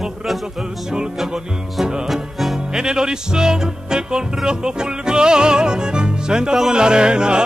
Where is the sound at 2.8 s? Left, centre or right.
Centre.